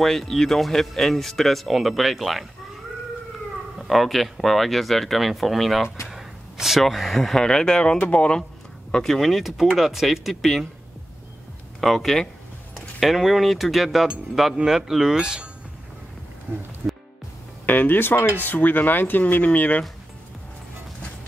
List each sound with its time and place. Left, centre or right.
0.0 s speech: centre
3.7 s speech: centre; by 8.4 s left
8.9 s speech: centre
11.8 s speech: centre
16.8 s music: right
17.6 s speech: left